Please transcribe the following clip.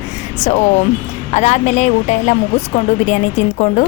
So ಅದಾದಮೇಲೆ ಊಟ ಎಲ್ಲ ಮುಗಿಸ್ಕೊಂಡು, ಬಿರಿಯಾನಿ ತಿಂದ್ಕೊಂಡು.